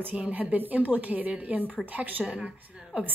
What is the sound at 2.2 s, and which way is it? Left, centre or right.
Speech, right.